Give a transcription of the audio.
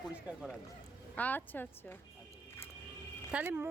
পরিষ্কার করা আছে। আচ্ছা আচ্ছা, তাহলে।